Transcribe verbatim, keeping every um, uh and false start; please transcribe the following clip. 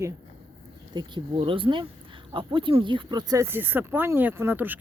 Такі борозни, а потім їх в процесі сапання, як вона трошки.